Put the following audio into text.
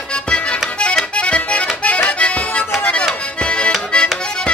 Mete tudo, alemão!